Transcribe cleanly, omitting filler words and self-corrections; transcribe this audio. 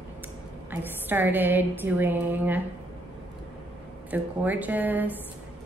I've started doing the gorgeous